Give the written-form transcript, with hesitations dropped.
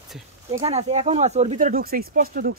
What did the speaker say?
এখানে আছে, এখনো আছে, ওর ভিতরে ঢুকছে, স্পষ্ট ঢুকছে।